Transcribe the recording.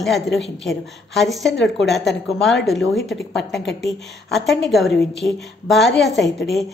అధిరోహించారు. హరిశ్చంద్రుడు కూడా తన కుమారుడు లోహితుడికి పట్టం కట్టి అతన్ని గౌరవించి భార్యా సహితుడే.